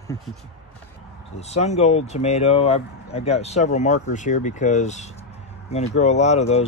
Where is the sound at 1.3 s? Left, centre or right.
Centre.